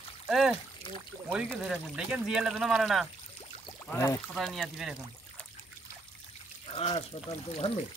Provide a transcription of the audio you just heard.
এ ওইদিকে ধরে আছেন, দেখেন জিয়ালে তো মারে না। হাসপাতালে নিয়ে আসবেন এখন। হাসপাতাল তো ভালো।